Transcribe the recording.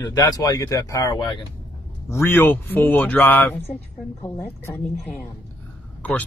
That's why you get that Power Wagon. Real four-wheel drive. Message from Colette Cunningham. Of course,